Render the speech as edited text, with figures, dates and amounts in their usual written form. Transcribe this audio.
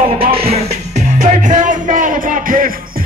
All of my blessings. They counting all of my blessings.